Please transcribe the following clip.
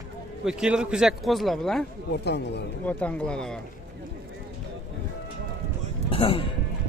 O'tgan yilgi kuzak qo'zilar bular. O'rtang'ilar. O'rtang'ilar.